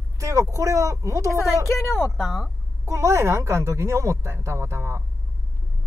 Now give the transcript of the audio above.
っていうか、これはもともと急に思ったん？これ前なんかの時に思ったんよ、たまたま。